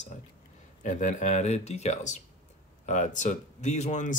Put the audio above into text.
Side. And then added decals. So these ones